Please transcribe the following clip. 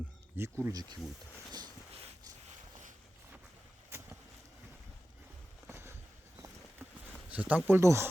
입구를 지키고 있다. 자, 땅벌도.